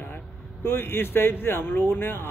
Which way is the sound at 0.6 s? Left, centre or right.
Left.